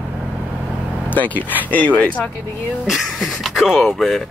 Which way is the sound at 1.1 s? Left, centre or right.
Left.